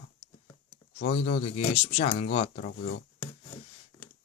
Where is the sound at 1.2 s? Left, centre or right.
Left.